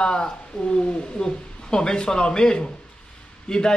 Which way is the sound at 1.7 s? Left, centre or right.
Centre.